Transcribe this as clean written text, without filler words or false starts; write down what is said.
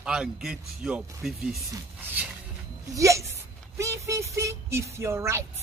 And get your PVC. Yes, PVC is your right.